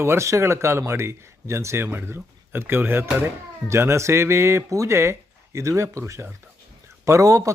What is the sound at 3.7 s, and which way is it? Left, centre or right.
A man's voice, right.